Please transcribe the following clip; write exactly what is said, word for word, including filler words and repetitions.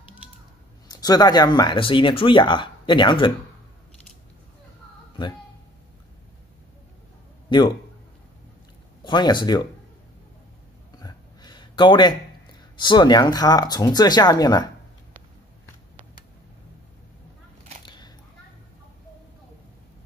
所以大家买的时候一定要注意啊，要量准。来，六，宽也是六，高呢是量它从这下面呢。